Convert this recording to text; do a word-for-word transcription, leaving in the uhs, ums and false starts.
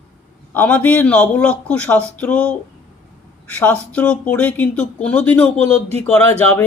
আমাদের নবলক্ষ শাস্ত্র শাস্ত্র পড়ে কিন্তু কোনোদিনও উপলব্ধি করা যাবে।